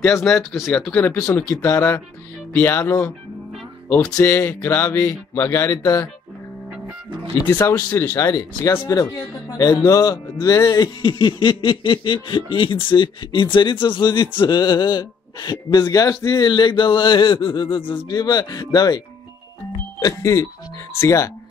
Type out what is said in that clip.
Тя знае тук сега. Тук е написано китара, пиано, овце, крави, магарита. И ти само ще свириш. Айде, сега спирам. Едно, две и царица сладица. Без гащи е легнала да заспива. Давай. Сега.